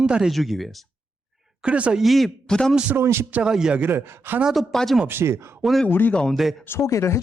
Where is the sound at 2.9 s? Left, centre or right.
Right.